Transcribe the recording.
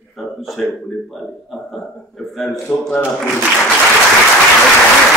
Θα τους έχουν πάλι. Αυτά. Ευχαριστώ πάρα πολύ.